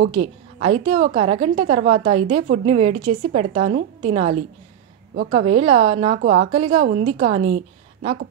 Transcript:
Okay, అయితే ఒక అరగంట తర్వాత ఇదే ఫుడ్ని వేడి చేసి పెడతాను, తినాలి. ఒకవేళ నాకు ఆకలిగా ఉంది కానీ నాకు.